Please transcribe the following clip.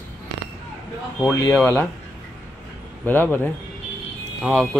फोड़ लिया वाला, बराबर है। हम आपको।